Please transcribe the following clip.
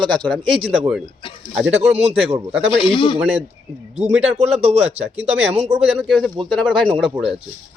কাজ করে, আমি এই চিন্তা করিনি। আর যেটা করবো মন থেকে করবো, তাতে আমার এইটুকু মানে 2 মিটার করলাম তবু আচ্ছা, কিন্তু আমি এমন করবো যেন কেউ এসে বলতে না পারে ভাই নোংরা পড়ে যাচ্ছে।